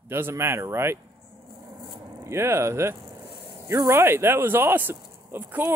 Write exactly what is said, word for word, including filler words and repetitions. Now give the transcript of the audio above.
Doesn't matter, right? Yeah, that, you're right. That was awesome. Of course.